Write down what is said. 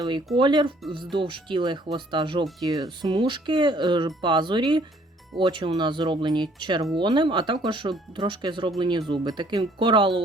Колір, вздовж тіла і хвоста жовті смужки, пазурі. Очі у нас зроблені червоним, а також трошки зроблені зуби. Таким кораловим.